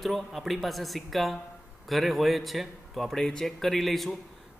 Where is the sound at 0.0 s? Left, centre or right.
Centre.